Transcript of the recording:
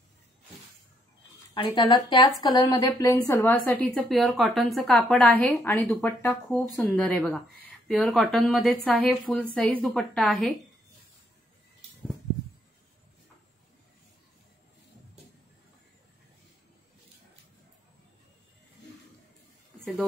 आणि त्याला त्याच कलरमध्ये प्लेन सलवारसाठीचं प्युअर कॉटनचं कापड आहे आणि दुपट्टा खूप सुंदर आहे बघा, प्युअर कॉटनमध्येच आहे, फुल साईज दुपट्टा आहे. असे.